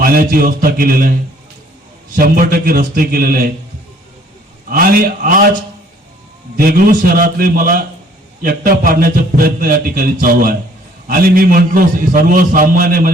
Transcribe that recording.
पाण्याची व्यवस्था केलेली आहे, 100% रस्ते केलेले आहेत आणि आज देगलूर शहरातले मला एकटा पाडण्याचा प्रयत्न या ठिकाणी चालू आहे. आणि मी म्हटलो सर्वसामान्य म्हणजे.